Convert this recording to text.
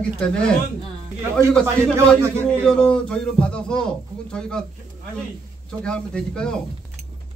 하기 때문에 저희가 빨리 들어오면은 저희는 받아서 그건 저희가 아니 저기 하면 되니까요.